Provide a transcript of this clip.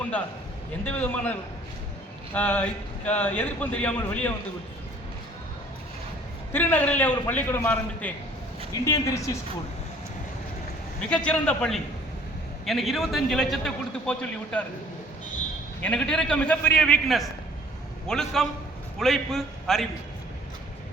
கொண்டார். எந்த விதமான எதிர்ப்பும் தெரியாமல் வெளியே வந்து விட்டேன். திருநகரிலே ஒரு பள்ளிக்கூடம் ஆரம்பித்தேன், இந்தியன் திருச்சி ஸ்கூல். மிகச்சிறந்த பள்ளி. எனக்கு 25 லட்சத்தை கொடுத்து போக சொல்லி விட்டார்கள். எனக்கிட்ட இருக்க மிகப்பெரிய வீக்னஸ் ஒழுக்கம், உழைப்பு, அறிவு.